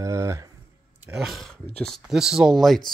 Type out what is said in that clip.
Just this is all lights.